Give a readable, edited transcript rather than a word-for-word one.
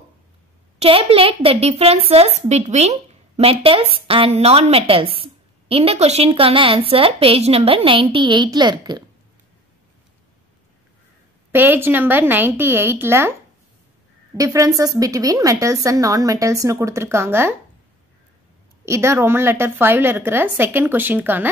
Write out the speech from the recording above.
Tabulate the differences between metals and non-metals. இந்த கொஷினுக்கான answer page number 98ல இருக்கு. Page number 98ல differences between metals and non-metalsனு கொடுத்துருக்காங்க. இதுதான் Roman letter 5ல இருக்கிற second கொஷினுக்கான.